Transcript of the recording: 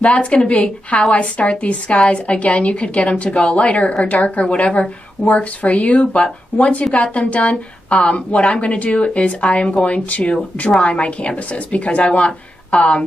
That's going to be how I start these skies. Again, you could get them to go lighter or darker, whatever works for you. But once you've got them done, what I'm going to do is I am going to dry my canvases because I want